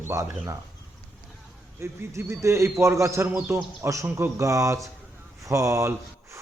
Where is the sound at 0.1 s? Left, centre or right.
Right.